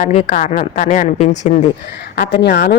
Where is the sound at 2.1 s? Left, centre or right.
Left.